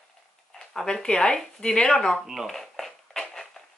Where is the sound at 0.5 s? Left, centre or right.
Centre.